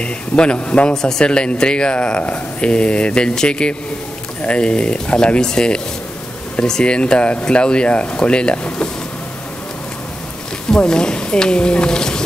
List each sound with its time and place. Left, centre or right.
0.0 s speech: left
10.7 s speech: centre